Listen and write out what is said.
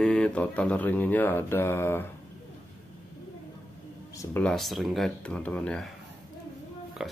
Ini total ringnya ada 11 ring guide teman-teman ya.